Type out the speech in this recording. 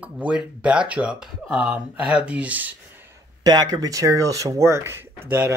Wood backdrop. I have these backer materials from work that